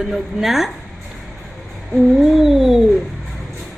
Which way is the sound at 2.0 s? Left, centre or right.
Centre.